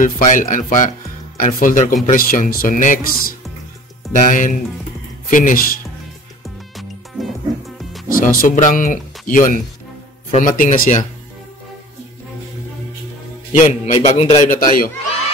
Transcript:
File and folder compression. So next, then finish. So sobrang yun, formatting na siya. Yun, may bagong drive na tayo.